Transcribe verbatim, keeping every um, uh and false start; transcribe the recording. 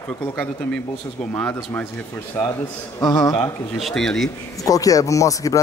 Foi colocado também bolsas gomadas mais reforçadas, Aham. tá? Que a gente tem ali. Qual que é? Mostra aqui pra